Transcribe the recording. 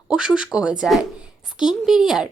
ও শুষ্ক হয়ে যায়। Skin barrier.